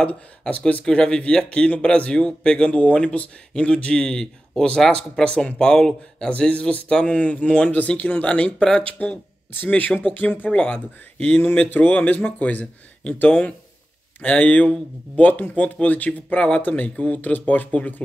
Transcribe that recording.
Às coisas que eu já vivi aqui no Brasil, pegando ônibus, indo de Osasco para São Paulo. Às vezes você está num ônibus assim que não dá nem para, tipo, se mexer um pouquinho por lado. E no metrô a mesma coisa. Então, aí eu boto um ponto positivo para lá também, que o transporte público.